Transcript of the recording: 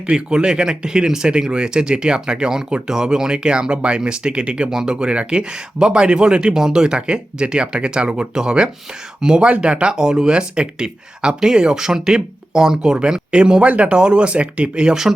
Click করলে এখানে একটা হিডেন সেটিং রয়েছে, যেটি আপনাকে অন করতে হবে। অনেকে আমরা বাই মিস্টেক এটিকে বন্ধ করে রাখি বা বাই ডিফল্ট এটি বন্ধই থাকে, যেটি আপনাকে চালু করতে হবে। Mobile data always active, আপনি এই অপশনটি অন করবেন। এই mobile data always active এই অপশন।